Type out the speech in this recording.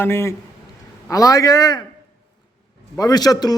అని, అలాగే భవిష్యత్తులో.